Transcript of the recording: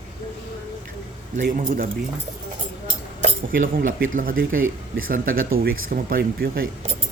Layo man gud abi. Okay lang kung lapit lang ka diri kay bisan taga 2 weeks ka magpalimpyo kay.